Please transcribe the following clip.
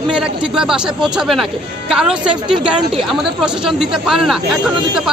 মেয়েরা ঠিকভাবে বাসায় পৌঁছাবে নাকি? কারো সেফটির গ্যারান্টি আমাদের প্রশাসন দিতে পারে না, এখনো দিতে পারে।